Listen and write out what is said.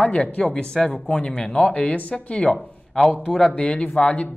Aqui, observe o cone menor, é esse aqui, ó. A altura dele vale